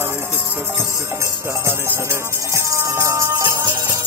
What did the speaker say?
Hare Krishna, Krishna Krishna, Hare Hare, Hare Rama, Hare.